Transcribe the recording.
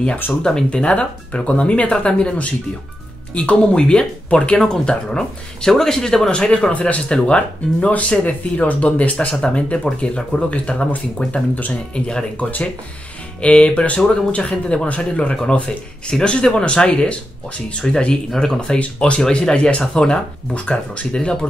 Ni absolutamente nada, pero cuando a mí me tratan bien en un sitio y como muy bien, ¿por qué no contarlo, no? Seguro que si eres de Buenos Aires conocerás este lugar. No sé deciros dónde está exactamente porque recuerdo que tardamos 50 minutos en llegar en coche. Pero seguro que mucha gente de Buenos Aires lo reconoce. Si no sois de Buenos Aires, o si sois de allí y no lo reconocéis, o si vais a ir allí a esa zona, buscarlo. Si tenéis la oportunidad.